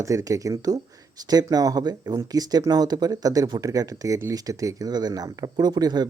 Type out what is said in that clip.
তাদেরকে কিন্তু স্টেপ নেওয়া হবে। এবং কী স্টেপ নেওয়া হতে পারে? তাদের ভোটার কার্ডের থেকে, লিস্টের থেকে কিন্তু তাদের নামটা পুরোপুরিভাবে।